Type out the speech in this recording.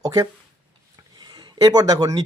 ওকে, এরপর দেখো।